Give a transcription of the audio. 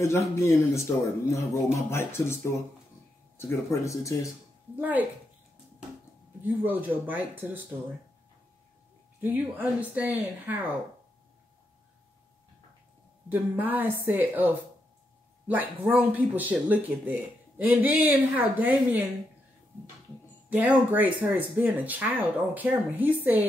I'm being in the store. You know, I rode my bike to the store to get a pregnancy test. Like, you rode your bike to the store. Do you understand how the mindset of, like, grown people should look at that? And then how Damian downgrades her as being a child on camera. He said,